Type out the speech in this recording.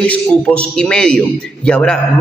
Cupos y medio y habrá